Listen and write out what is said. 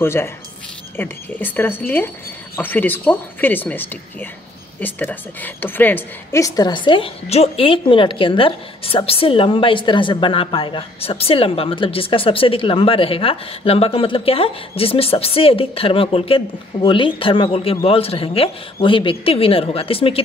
हो जाए। ये देखिए इस तरह से लिए और फिर इसको फिर इसमें स्टिक किया इस तरह से। तो फ्रेंड्स इस तरह से जो 1 मिनट के अंदर सबसे लंबा इस तरह से बना पाएगा, सबसे लंबा मतलब जिसका सबसे अधिक लंबा रहेगा, लंबा का मतलब क्या है, जिसमें सबसे अधिक थर्माकोल के गोली, थर्माकोल के बॉल्स रहेंगे, वही व्यक्ति विनर होगा। तो इसमें।